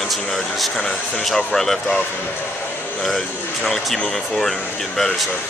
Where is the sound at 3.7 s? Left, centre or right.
Centre.